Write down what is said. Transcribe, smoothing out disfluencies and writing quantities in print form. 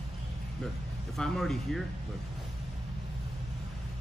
Look, if I'm already here, look.